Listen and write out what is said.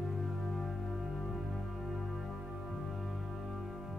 (no speech)